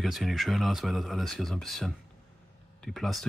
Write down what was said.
Jetzt hier nicht schön aus, weil das alles hier so ein bisschen die Plastik.